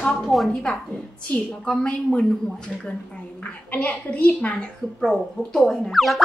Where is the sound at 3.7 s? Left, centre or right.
Left.